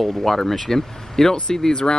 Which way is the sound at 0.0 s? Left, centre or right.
Centre.